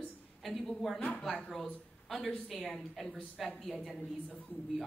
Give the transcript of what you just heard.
And people who are not black girls understand and respect the identities of who we are.